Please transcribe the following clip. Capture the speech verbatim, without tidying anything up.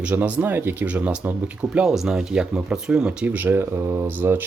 Вже нас знають, які вже в нас ноутбуки купляли, знають, як ми працюємо, ті вже е, за.